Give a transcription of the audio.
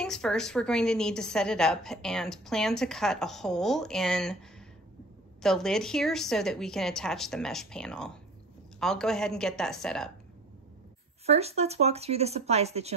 Things first, we're going to need to set it up and plan to cut a hole in the lid here so that we can attach the mesh panel. I'll go ahead and get that set up. First, let's walk through the supplies that you'll